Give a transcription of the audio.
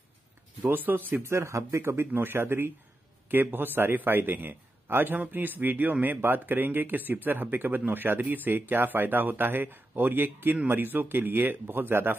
दोस्तों, सिबज़र हब्बे कबिद नौशादरी के बहुत सारे फायदे हैं। आज हम अपनी इस वीडियो में बात करेंगे कि सिबज़र हब्बे कबद नौशादरी से क्या फ़ायदा होता है और ये किन मरीजों के लिए बहुत ज़्यादा।